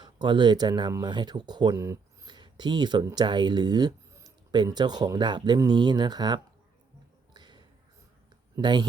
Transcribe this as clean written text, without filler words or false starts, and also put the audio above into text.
ก็เลยจะนำมาให้ทุกคน ที่สนใจหรือ เป็นเจ้าของดาบเล่มนี้นะครับ ได้